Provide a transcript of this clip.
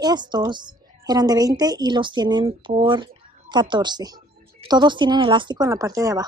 Estos eran de 20 y los tienen por 14. Todos tienen elástico en la parte de abajo.